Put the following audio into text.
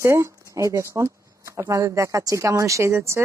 এই দেখুন, আপনাদের দেখাচ্ছি কেমন সেজেছে।